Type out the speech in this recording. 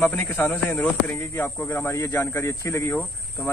हम अपने किसानों से अनुरोध करेंगे कि आपको अगर हमारी ये जानकारी अच्छी लगी हो तो।